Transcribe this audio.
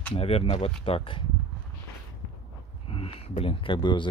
Наверное, вот так. Блин, как бы его.